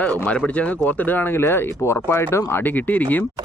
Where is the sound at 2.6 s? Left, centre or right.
Left.